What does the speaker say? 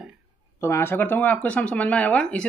तो मैं आशा करता हूँ आपको सब समझ में आया होगा। इसी।